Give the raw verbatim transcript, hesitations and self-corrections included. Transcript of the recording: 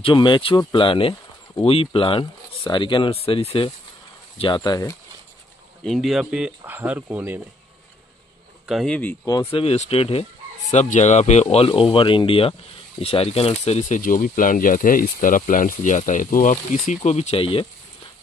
जो mature plant है वही प्लांट सारिका नर्सरी से जाता है। इंडिया पे हर कोने में, कहीं भी कौन से भी स्टेट है, सब जगह पे all over India Sarika nursery से जो भी प्लांट जाते हैं इस तरह प्लांट जाता है। तो आप किसी को भी चाहिए।